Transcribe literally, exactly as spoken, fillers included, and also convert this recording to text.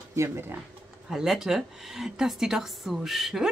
Hier mit der Palette, dass die doch so schön